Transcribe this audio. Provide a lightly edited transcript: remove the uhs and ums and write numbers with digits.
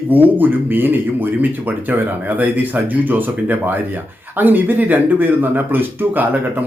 ഗോകുലും മീനയും ഒരുമിച്ച് പഠിച്ചവരാണ്. അതായത് ഈ സജു ജോസഫിന്റെ ഭാര്യ. അങ്ങനെ ഇവർ രണ്ടുപേരും തന്നെ +2 കാലഘട്ടം.